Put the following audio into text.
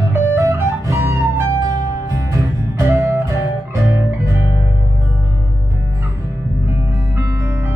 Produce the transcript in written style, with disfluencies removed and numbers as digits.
(no speech)